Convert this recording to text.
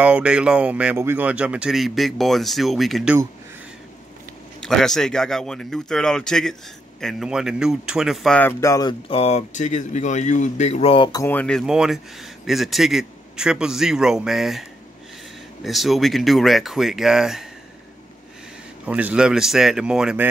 All day long, man. But we're going to jump into these big boys and see what we can do. Like I said, I got one of the new $30 tickets and one of the new $25 tickets. We're going to use Big Rob coin this morning. There's a ticket 000, man. Let's see what we can do right quick, guys. On this lovely Saturday morning, man.